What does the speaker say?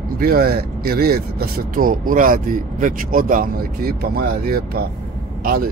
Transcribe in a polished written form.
Bio je i red da se to uradi već odavno, ekipa moja lijepa, ali